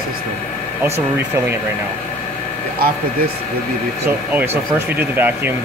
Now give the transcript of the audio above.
System. Also, we're refilling it right now. After this will be refilled. So, okay, so first we do the vacuum,